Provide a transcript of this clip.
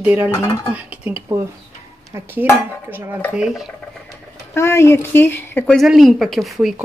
Frigideira limpa, que tem que pôr aqui, né? Que eu já lavei. Ah, e aqui é coisa limpa que eu fui.